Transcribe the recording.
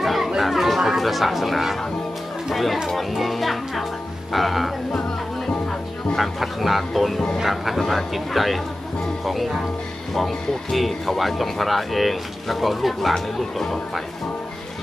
การพระพุทธศาสนา เรื่องของ การพัฒนาตนการพัฒนาจิตใจ ของผู้ที่ถวายจองพระราเอง และก็ลูกหลานในรุ่นต่อๆไป